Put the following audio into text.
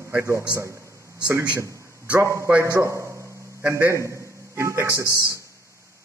hydroxide solution, drop by drop, and then in excess.